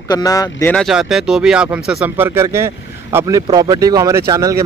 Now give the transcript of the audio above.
करना देना चाहते हैं तो भी आप हमसे संपर्क करके अपनी प्रॉपर्टी को हमारे चैनल के।